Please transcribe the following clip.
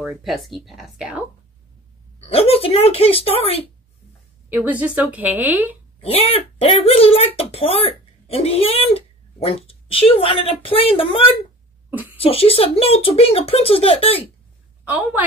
Pesky Pascal. It was an okay story. It was just okay? Yeah, but I really liked the part in the end when she wanted to play in the mud. So she said no to being a princess that day. Oh my.